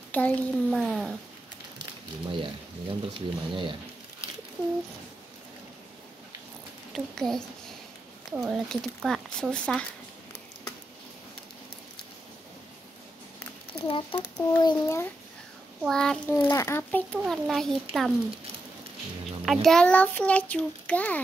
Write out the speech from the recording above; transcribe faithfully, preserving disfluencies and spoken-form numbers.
Tiga lima. Lima ya. Ini kan plus limanya ya. Hmm. Tuh guys. Tuh lagi dibuka susah. Ternyata kuenya warna apa itu, warna hitam. Ya, namanya. Ada love-nya juga.